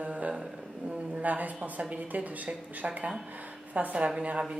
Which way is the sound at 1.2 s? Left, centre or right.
Right.